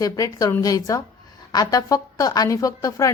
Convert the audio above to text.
Separate करून घ्यायचं. आता फक्त आणि फक्त फ्रंट.